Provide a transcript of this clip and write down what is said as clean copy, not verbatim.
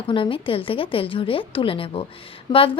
এখন আমি তেল থেকে তেল ঝরিয়ে তুলে নেব। বাদ।